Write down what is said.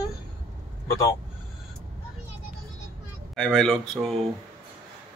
बताओ। हाय भाई लोग, सो।